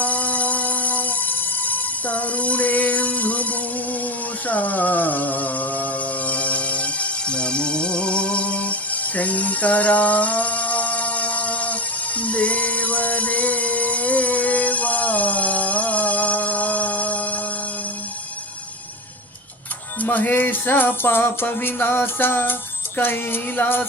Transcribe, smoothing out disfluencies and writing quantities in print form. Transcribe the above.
తరుణేందుభూషా నమో శంకరా దేవదేవా. మహేశ పాప వినాశ కైలాస.